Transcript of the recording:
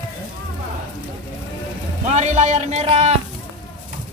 Mari layar merah.